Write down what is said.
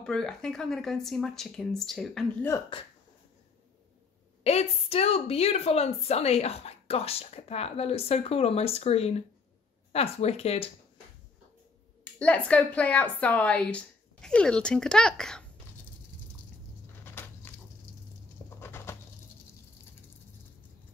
Brew. I think I'm going to go and see my chickens too. And look, it's still beautiful and sunny. Oh my gosh, look at that. That looks so cool on my screen. That's wicked. Let's go play outside. Hey, little Tinker Duck.